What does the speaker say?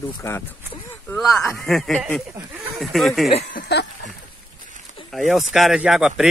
Do canto. Lá. Aí é os caras de Água Preta.